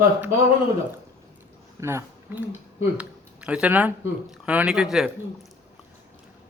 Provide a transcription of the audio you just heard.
বাবা, বন্ধ করে দাও। না। হুম। হয়েছে না? হুম। হ্যাঁ, অনেক হয়েছে।